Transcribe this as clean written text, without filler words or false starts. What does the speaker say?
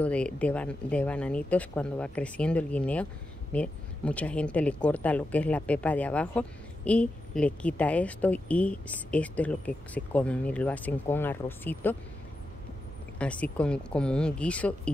De bananitos cuando va creciendo el guineo. Mire, mucha gente le corta lo que es la pepa de abajo y le quita esto, y esto es lo que se come. Mire, lo hacen con arrocito, así como un guiso. Y